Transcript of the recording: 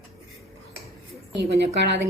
கொஞ்சம் காணாது.